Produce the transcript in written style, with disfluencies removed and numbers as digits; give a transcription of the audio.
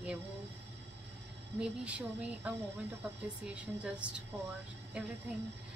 ये वो, maybe show me a moment of appreciation just for everything.